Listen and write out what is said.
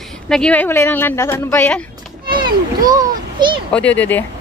Naghiwa-hiwalay ng landas. Ano ba yan? 1, 2, 3. O, di.